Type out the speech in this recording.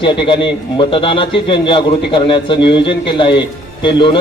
या ठिकाणी मतदानाची जनजागृती करण्याचं नियोजन केलं आहे. ते लोणंद.